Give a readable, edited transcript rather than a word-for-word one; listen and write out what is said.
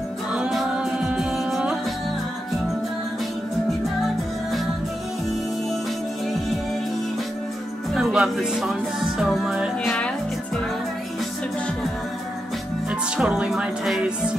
I love this song so much. Yeah, I like it too. It's so chill. It's totally my taste.